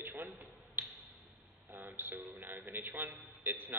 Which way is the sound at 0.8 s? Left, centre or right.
Right.